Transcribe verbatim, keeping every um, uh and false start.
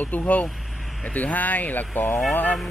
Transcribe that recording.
Auto Hold. Cái thứ hai là có.